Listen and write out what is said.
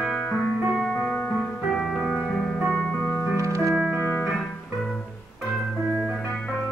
(no speech)